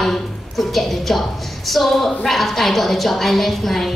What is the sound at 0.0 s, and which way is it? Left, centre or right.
A woman's voice, centre.